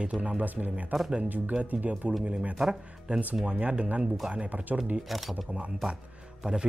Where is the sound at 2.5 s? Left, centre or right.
Centre.